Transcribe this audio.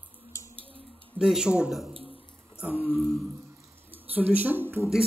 They showed solution to this.